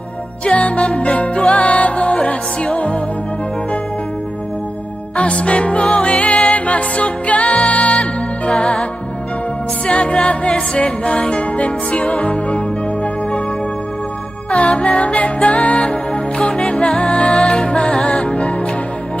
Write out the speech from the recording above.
Llámame tu adoración, hazme poemas o canta, se agradece la intención. Háblame tan con el alma.